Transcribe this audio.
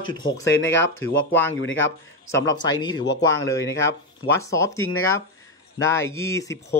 9.6 เซนนะครับถือว่ากว้างอยู่นะครับสำหรับไซส์นี้ถือว่ากว้างเลยนะครับวัด soft จริงนะครับ ได้